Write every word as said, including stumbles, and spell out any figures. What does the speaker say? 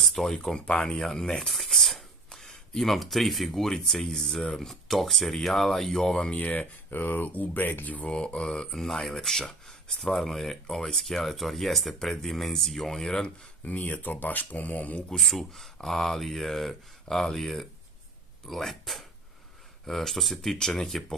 Stoji kompanija Netflix. Imam tri figurice iz tog serijala i ova mi je e, ubedljivo e, najlepša. Stvarno je ovaj Skeletor jeste predimenzioniran, nije to baš po mom ukusu, ali je, ali je lep. E, što se tiče neke.